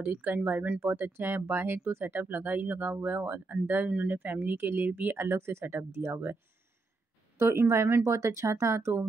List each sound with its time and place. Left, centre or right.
0.0 s speech: right
7.3 s speech: right